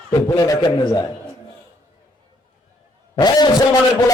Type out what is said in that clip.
এই পোলাটা কেমনে যায়? হ্যাঁ, মুসলমানের পোলা।